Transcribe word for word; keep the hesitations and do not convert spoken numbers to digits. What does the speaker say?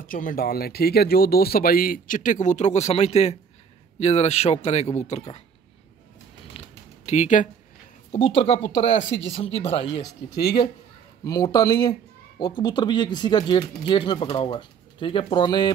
बच्चों में डाल लें, ठीक है। जो दोस्त भाई चिट्टे कबूतरों को समझते हैं, ये ज़रा शौक करें कबूतर का, ठीक है। कबूतर का पुत्र है, ऐसी जिस्म की भराई है इसकी, ठीक है, मोटा नहीं है। और कबूतर भी ये किसी का जेठ जेठ में पकड़ा हुआ है, ठीक है, पुराने।